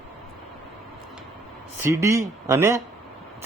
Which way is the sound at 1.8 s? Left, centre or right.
Centre.